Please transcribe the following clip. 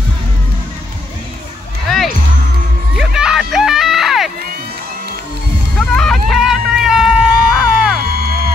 Hey, you got this! Come on, Cambria!